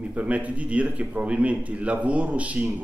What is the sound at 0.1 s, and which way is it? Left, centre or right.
A man's voice, centre.